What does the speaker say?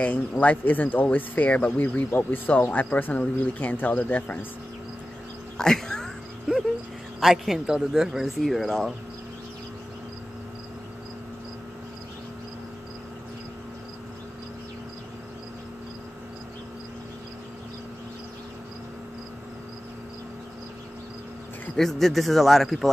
Life isn't always fair, but we reap what we sow. I personally really can't tell the difference. I can't tell the difference either at all. This is a lot of people.